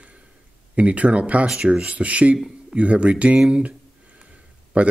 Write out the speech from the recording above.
In eternal pastures, the sheep you have redeemed by the